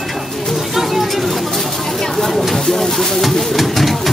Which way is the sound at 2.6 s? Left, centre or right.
Centre.